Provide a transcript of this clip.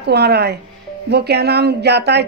कुंवारा है, वो क्या नाम जाता है।